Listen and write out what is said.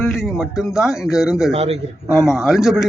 Building மட்டும்தான் இங்கே இருந்தது. ஆமாம், அழிஞ்ச பில்டிங்.